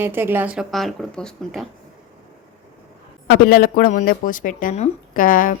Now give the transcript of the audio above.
అయితే గ్లాస్లో పాలు కూడా పోసుకుంటా. మా పిల్లలకు కూడా ముందే పోసి పెట్టాను. ఇంకా.